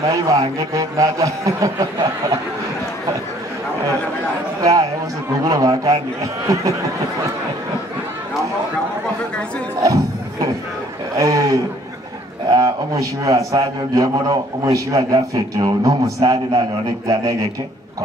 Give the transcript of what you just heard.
Naibangete nacha. Yaya gose kogura bakani. Omweshimiwa Sanyo mbuya mono, Omweshimiwa Japhet oyo nomosani nanyora ekijana egeke.